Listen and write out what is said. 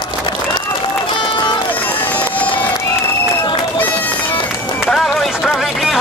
Prawo i Sprawiedliwość.